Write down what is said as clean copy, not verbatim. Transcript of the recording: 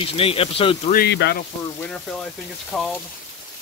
Season 8, Episode 3, Battle for Winterfell, I think it's called.